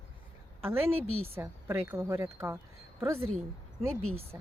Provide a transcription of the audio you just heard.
Але не бійся прикрого рядка, прозрінь, не бійся.